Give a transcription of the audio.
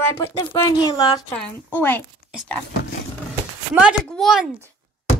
I put the phone here last time. Oh wait, it's that. Magic wand!